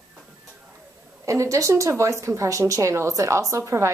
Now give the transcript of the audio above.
In addition to voice compression channels, it also provides